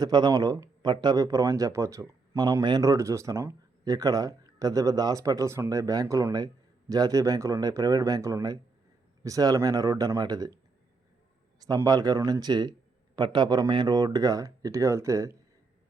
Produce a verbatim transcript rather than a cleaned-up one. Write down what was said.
పదంలో పట్టాభిపురం అని చెప్పవచ్చు. మనం మెయిన్ రోడ్డు చూస్తున్నాం. ఇక్కడ పెద్ద పెద్ద హాస్పిటల్స్ ఉన్నాయి, బ్యాంకులు ఉన్నాయి, జాతీయ బ్యాంకులు ఉన్నాయి, ప్రైవేట్ బ్యాంకులు ఉన్నాయి. విశాలమైన రోడ్డు అన్నమాట ఇది. స్తంభాల కరువు నుంచి పట్టాపురం మెయిన్ రోడ్డుగా ఇటుగా వెళ్తే.